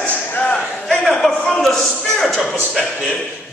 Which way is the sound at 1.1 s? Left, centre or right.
Centre.